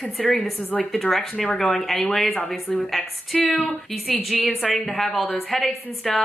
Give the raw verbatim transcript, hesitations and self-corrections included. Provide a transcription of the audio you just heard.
Considering this is like the direction they were going anyways, obviously with X two, you see Gene starting to have all those headaches and stuff.